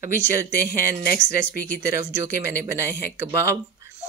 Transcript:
अभी चलते हैं नेक्स्ट रेसिपी की तरफ, जो कि मैंने बनाए हैं कबाब।